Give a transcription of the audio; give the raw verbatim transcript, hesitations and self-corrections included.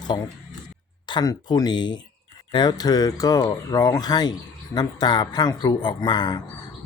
ของ ท่านผู้นี้ แล้วเธอก็ร้องไห้น้ำตาพรั่งพรูออกมา